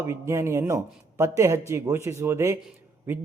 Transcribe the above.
ವಿಜ್ಞಾನಿಯನ್ನು ಪತ್ತೆ ಹಚ್ಚಿ ಘೋಷಿಸುವುದೇ.